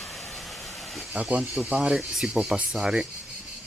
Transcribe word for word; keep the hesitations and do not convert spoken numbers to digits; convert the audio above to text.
A quanto pare si può passare.